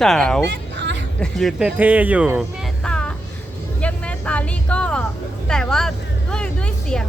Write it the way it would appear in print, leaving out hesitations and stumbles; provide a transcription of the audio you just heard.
สาว ยืนเท่ๆอยู่ แม่ตา ยังแม่ตาลี่ก็แต่ว่าด้วยเสียง